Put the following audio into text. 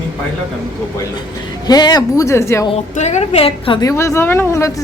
Pilot, আমি co pilot. হ্যাঁ বুঝেছি, অত এবারে ব্যাখ্যা দিয়ে বোঝাতে হবে না মনে হচ্ছে।